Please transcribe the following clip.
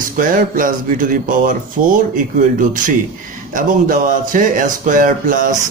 Square plus b to the power 4 equal to 3 এবং দেওয়া আছে a square plus